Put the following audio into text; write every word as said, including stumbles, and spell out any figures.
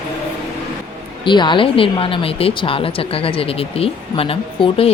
ఈ ఆలయ నిర్మాణం అయితే చాలా చక్కగా జరిగింది. మనం ఫోటో.